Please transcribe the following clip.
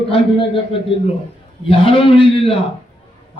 Contract ಹಾಕತ್ತಿದ್ರು, ಯಾರೂ ಉಳಿಲಿಲ್ಲ.